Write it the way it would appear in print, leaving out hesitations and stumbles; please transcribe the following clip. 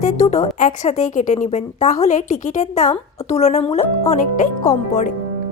দুটো একসাথেই কেটে নেবেন, তাহলে টিকিটের দাম তুলনামূলক অনেকটাই কম পড়ে।